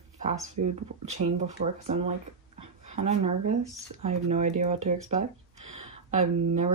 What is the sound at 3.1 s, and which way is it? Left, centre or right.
Speech, centre.